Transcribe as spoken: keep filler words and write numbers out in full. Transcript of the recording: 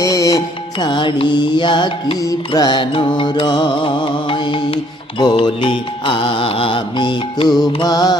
ছাড়িয়া কি প্রাণ রয়? বলি আমি তোমার।